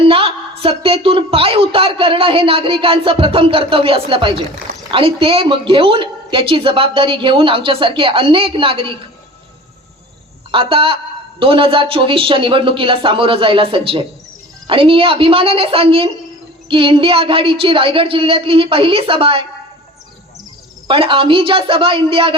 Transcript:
त्यांना सत्तेतून पाय उतार करणं हे नागरिकांचं प्रथम कर्तव्य असलं पाहिजे आणि ते मग घेऊन, त्याची जबाबदारी घेऊन आमच्यासारखे अनेक नागरिक आता 2024च्या निवडणुकीला सामोरं जायला सज्ज आहे. आणि मी हे अभिमानाने सांगेन की इंडिया आघाडीची रायगड जिल्ह्यातली ही पहिली सभा आहे, पण आम्ही ज्या सभा इंडिया.